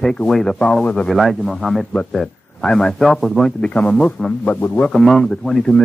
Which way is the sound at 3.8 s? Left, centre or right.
Left.